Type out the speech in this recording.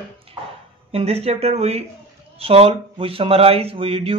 In this chapter we solve, we summarize, we reduce.